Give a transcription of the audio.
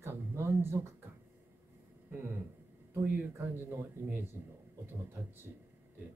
感、満足感、という感じのイメージの音のタッチで。